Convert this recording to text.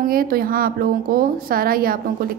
तो यहाँ आप लोगों को सारा ये आप लोगों को।